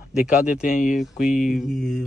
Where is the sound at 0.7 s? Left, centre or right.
Left.